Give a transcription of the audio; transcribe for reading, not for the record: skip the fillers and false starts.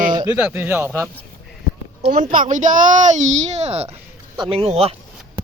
รู้จักตีชอบครับ โอ้มันปักไม่ได้เหี้ย ตัดไม่งูวะ